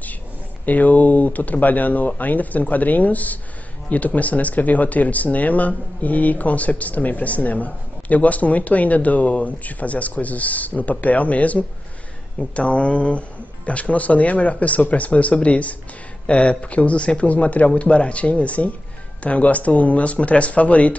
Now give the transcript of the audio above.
Eu estou trabalhando ainda fazendo quadrinhos e estou começando a escrever roteiro de cinema e concepts também para cinema. Eu gosto muito ainda de fazer as coisas no papel mesmo, então acho que eu não sou nem a melhor pessoa para responder sobre isso, porque eu uso sempre uns material muito baratinho, assim. Então eu gosto, meus materiais favoritos.